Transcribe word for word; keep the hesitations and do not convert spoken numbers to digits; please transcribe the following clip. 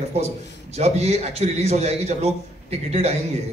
Of course, जब ये actually release हो जाएगी, जब लोग टिकटेड आएंगे।